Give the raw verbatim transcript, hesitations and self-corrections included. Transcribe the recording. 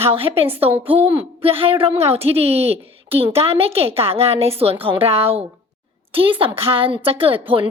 เขาให้เป็นทรงพุ่มเพื่อให้ร่มเงาที่ดี กิ่งก้านไม่เกะกะงานในสวนของเรา ที่สำคัญจะเกิดผล